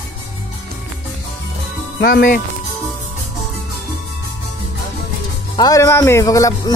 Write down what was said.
Mami. Abre, mami, porque la...